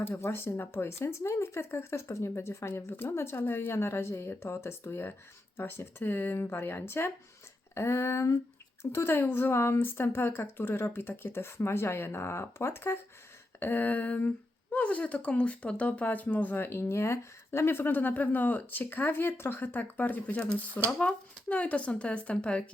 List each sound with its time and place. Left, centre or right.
0.0 s speech: left; by 22.7 s centre